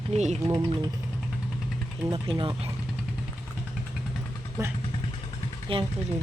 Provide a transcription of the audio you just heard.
นี่อีกมุมหนึ่ง เห็นบ่พี่น้อง มา ย่างไป